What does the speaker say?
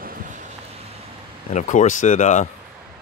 And of course it